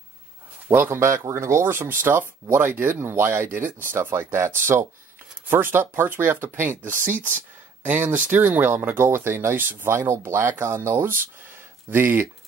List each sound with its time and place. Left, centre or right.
0.7 s speech: right
9.9 s speech: right